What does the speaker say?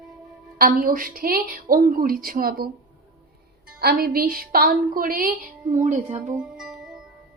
আমি ওষ্ঠে অঙ্গুরি ছোঁয়াবো, আমি বিষ পান করে মরে যাব।